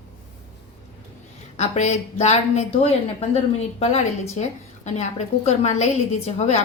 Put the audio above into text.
આપણે દાળને ધોઈ અને 15 મિનિટ પલાળેલી છે અને આપણે કુકરમાં લઈ લીધી છે. હવે.